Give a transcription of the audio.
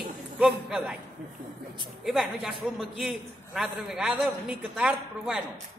Com cada any. I bueno, ja som aquí una altra vegada, una mica tard, però bueno.